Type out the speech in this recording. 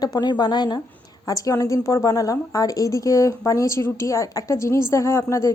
পনির বানায় না, আজকে অনেকদিন পর বানালাম। আর এইদিকে বানিয়েছি রুটি। আর একটা জিনিস দেখায় আপনাদের।